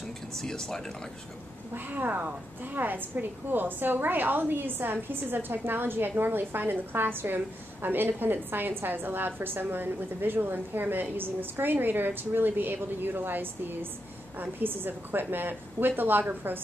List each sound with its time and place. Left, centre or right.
0.4 s speech: centre
1.9 s a woman's voice: right